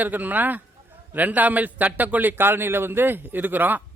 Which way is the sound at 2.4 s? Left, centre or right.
Right.